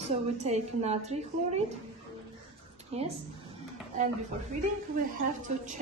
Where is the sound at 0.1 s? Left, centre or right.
Right.